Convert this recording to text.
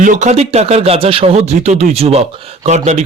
লক্ষাধিক টাকার গাঁজা সহ ধৃত দুই যুবক। ঘটনাটি।